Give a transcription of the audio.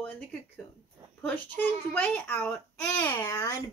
In the cocoon, pushed his way out, and